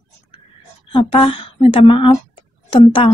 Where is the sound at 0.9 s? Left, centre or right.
Centre.